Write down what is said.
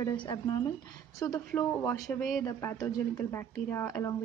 Is abnormal. So the flow wash away the pathogenic bacteria along with.